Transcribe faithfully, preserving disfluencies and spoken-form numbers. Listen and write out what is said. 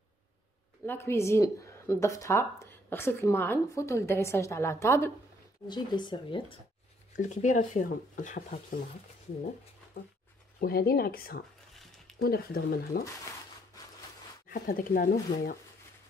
La cuisine نظفتها، غسلت الماعن، فوتو لل dressage تاع la table. نجيب les serviettes الكبيرة فيهم نحطها كيما هاك هنا، وهذه نعكسها ونرفدهم من هنا. نحط هذاك l'anneau هنايا.